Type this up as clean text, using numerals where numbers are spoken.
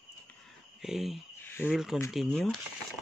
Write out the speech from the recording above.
Okay, we will continue.